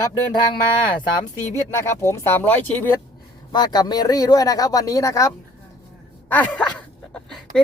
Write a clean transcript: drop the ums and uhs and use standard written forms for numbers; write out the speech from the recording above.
ครับเดินทางมา3ชีวิตนะครับผม300ชีวิตมากับเมรี่ด้วยนะครับ วันนี้นะครับ อ่ะ